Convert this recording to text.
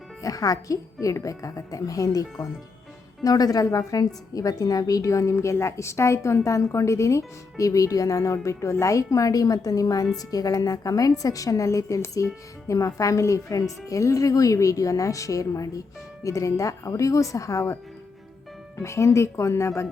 ಹಾಕಿ ಇಡಬೇಕಾಗತ್ತೆ ಮೆಹಂದಿ ಕೋನ್ಗೆ. ನೋಡಿದ್ರಲ್ವಾ ಫ್ರೆಂಡ್ಸ್, ಇವತ್ತಿನ ವಿಡಿಯೋ ನಿಮಗೆಲ್ಲ ಇಷ್ಟ ಆಯಿತು ಅಂತ ಅಂದ್ಕೊಂಡಿದ್ದೀನಿ. ಈ ವಿಡಿಯೋನ ನೋಡಿಬಿಟ್ಟು ಲೈಕ್ ಮಾಡಿ ಮತ್ತು ನಿಮ್ಮ ಅನಿಸಿಕೆಗಳನ್ನು ಕಮೆಂಟ್ ಸೆಕ್ಷನ್ನಲ್ಲಿ ತಿಳಿಸಿ. ನಿಮ್ಮ ಫ್ಯಾಮಿಲಿ, ಫ್ರೆಂಡ್ಸ್ ಎಲ್ರಿಗೂ ಈ ವಿಡಿಯೋನ ಶೇರ್ ಮಾಡಿ. ಇದರಿಂದ ಅವರಿಗೂ ಸಹ ಮೆಹಂದಿ ಕೋನ್ನ ಬಗ್ಗೆ.